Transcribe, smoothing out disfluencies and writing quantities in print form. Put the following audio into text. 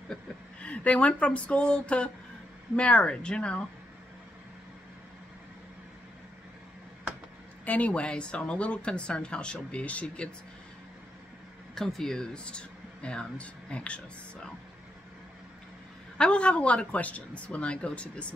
They went from school to marriage, you know. Anyway, so I'm a little concerned how she'll be. She gets confused and anxious, so I will have a lot of questions when I go to this.